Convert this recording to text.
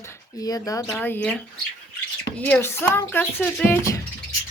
Є, да, є. Є самка сидить.